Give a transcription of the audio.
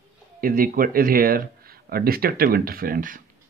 is here a destructive interference.